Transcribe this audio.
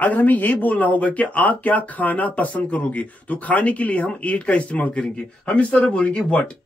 अगर हमें ये बोलना होगा कि आप क्या खाना पसंद करोगे, तो खाने के लिए हम ईट का इस्तेमाल करेंगे। हम इस तरह बोलेंगे व्हाट.